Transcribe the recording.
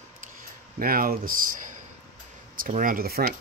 Now let's come around to the front.